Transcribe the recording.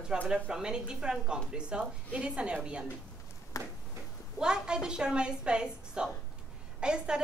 Travelers from many different countries, so it is an Airbnb. Why I do share my space? So, I started.